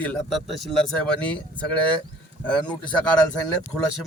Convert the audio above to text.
आता तहसीलदार साहेबांनी सगळ्या नोटिसा काढायला सांगितल्यात, खुलासे.